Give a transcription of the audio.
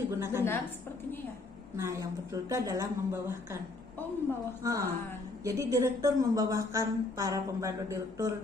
Digunakan. Benar sepertinya ya. Nah, yang betul itu adalah membawahkan. Oh, membawahkan. Jadi direktur membawahkan para pembantu direktur.